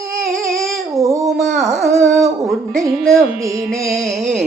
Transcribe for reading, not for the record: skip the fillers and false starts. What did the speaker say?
உமா உன்னை நம்பினேன்.